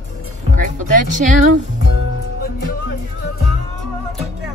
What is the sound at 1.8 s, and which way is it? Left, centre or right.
Music, left.